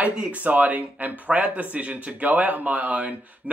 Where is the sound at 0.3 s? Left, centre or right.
Right.